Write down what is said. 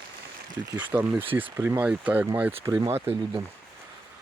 Тільки ж там не всі сприймають так, як мають сприймати людям.